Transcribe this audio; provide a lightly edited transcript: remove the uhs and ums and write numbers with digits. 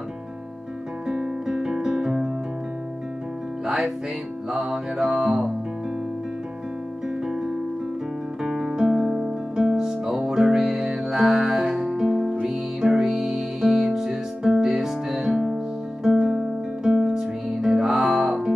Life ain't long at all. Smoldering like greenery, just the distance between it all.